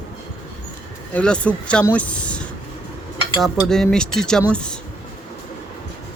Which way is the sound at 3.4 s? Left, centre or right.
Centre.